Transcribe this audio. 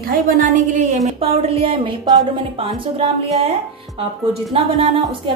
मिठाई बनाने के लिए ये मिल्क पाउडर लिया है। मिल्क पाउडर मैंने 500 ग्राम लिया है। आपको जितना बनाना उसके।